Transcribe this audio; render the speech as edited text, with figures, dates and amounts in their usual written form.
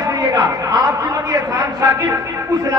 करिएगा। आपकी मर्जी एहसान शाकिर उस।